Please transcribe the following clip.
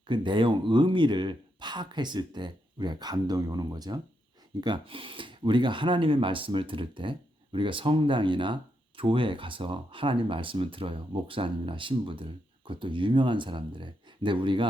그 내용, 의미를 파악했을 때 우리가 감동이 오는 거죠. 그러니까 우리가 하나님의 말씀을 들을 때 우리가 성당이나 교회에 가서 하나님 말씀을 들어요. 목사님이나 신부들, 그것도 유명한 사람들의. 근데 우리가